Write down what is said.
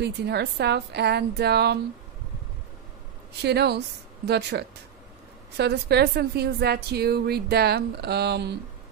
In herself, and she knows the truth. So this person feels that you read them.